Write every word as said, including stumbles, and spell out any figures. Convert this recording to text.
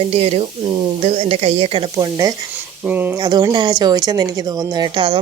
ഒരു ഇത് എന്റെ കയ്യിൽ കിടപ്പുണ്ട്. അതുകൊണ്ടാണ് ചോദിച്ചതെന്ന് എനിക്ക് തോന്നുന്നു കേട്ടോ. അത്.